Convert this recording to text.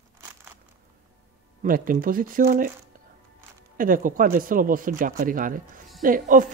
Metto in posizione ed ecco qua, adesso lo posso già caricare. E ho